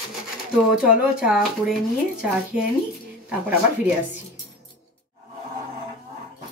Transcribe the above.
তো চলো চা করে নিয়ে চা খেয়ে নিই, তারপর আবার ফিরে আসছি।